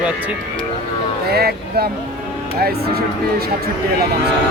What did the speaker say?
পাচ্ছি। একদম ভাই 66 67 এলাকা।